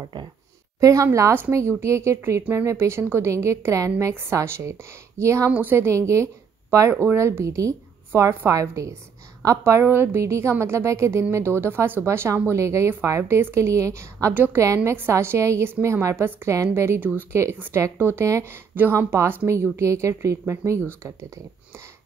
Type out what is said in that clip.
फिर हम लास्ट में यूटीआई के ट्रीटमेंट में पेशेंट को देंगे क्रैनमैक्स साशे। ये हम उसे देंगे per oral BD for 5 days। अब पर ओरल बीडी का मतलब है कि दिन में 2 दफ़ा सुबह शाम वो लेगा ये 5 डेज़ के लिए। अब जो क्रैनमैक्स साशे है इसमें हमारे पास क्रैनबेरी जूस के एक्सट्रैक्ट होते हैं जो हम पास में यूटीआई के ट्रीटमेंट में यूज़ करते थे।